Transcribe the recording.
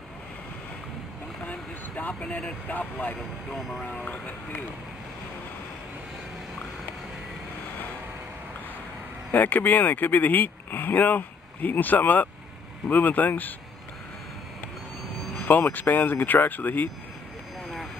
Sometimes just stopping at a stoplight will throw them around a little bit too. Yeah, it could be anything. It could be the heat, you know, heating something up, moving things. Foam expands and contracts with the heat.